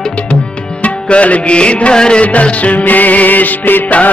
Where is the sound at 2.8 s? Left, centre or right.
Left.